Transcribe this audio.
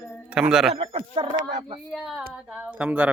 थांब जरा. थांब जरा.